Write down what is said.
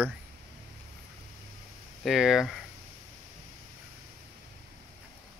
There.